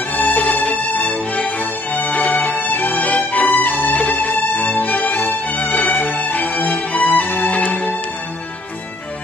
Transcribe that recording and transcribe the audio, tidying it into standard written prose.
(no speech)